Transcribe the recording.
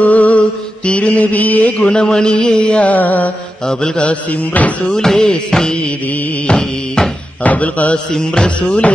തിരുനബിയെ ഗുണമണിയെയാ Abul Qasem റസൂലേ സയ്യിദി, Abul Qasem റസൂലേ.